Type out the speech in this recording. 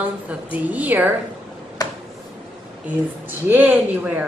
Month of the year is January.